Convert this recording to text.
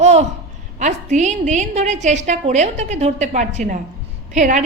ওহ, আজ 3 দিন ধরে চেষ্টা করেও তোকে ধরতে পারছি না। ফেরারি।